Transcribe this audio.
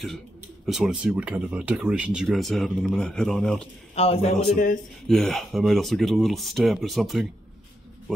I just want to see what kind of decorations you guys have, and then I'm going to head on out. Oh, is that what it is? Yeah, I might also get a little stamp or something.